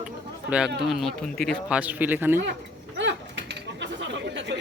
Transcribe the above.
পুরো একদম নতুন 30 ফার্স্ট ফিল এখানে।